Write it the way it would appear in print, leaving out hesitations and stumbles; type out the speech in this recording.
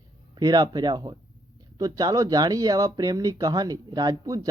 ફેરા ફર્યા હોય. તો ચાલો જાણીએ આવા પ્રેમની કહાની રાજપૂત.